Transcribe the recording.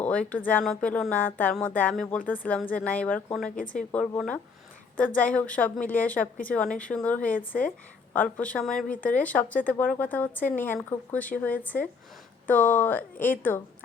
ও একটু জানো পেলো না, তার মধ্যে আমি বলতেছিলাম যে না এবার কোনো কিছুই করব না। তো যাই হোক, সব মিলিয়ে সব কিছু অনেক সুন্দর হয়েছে অল্প সময়ের ভিতরে। সবচেয়ে বড় কথা হচ্ছে নিহান খুব খুশি হয়েছে। তো এই তো।